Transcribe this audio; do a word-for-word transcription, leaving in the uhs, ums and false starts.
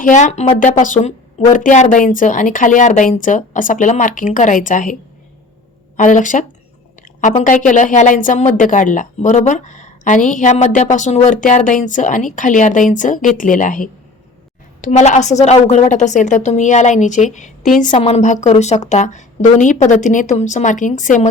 ह्या मध्यापासून वरती अर्धा इंच आणि खाली अर्धा इंच असं आपल्याला मार्किंग करायचं आहे. आलं लक्षात? आपण काय केलं, ह्या लाईनचा मध्य काढला, बरोबर, आणि ह्या मध्यापासून वरती अर्धा इंच आणि खाली अर्धा इंच घेतलेला आहे. तुम्हाला असं जर अवघड वाटत असेल तर तुम्ही या लाईनीचे तीन समान भाग करू शकता. दोन्ही पद्धतीने तुमचं मार्किंग सेम.